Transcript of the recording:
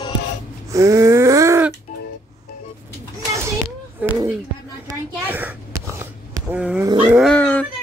Nothing. You have not drank yet?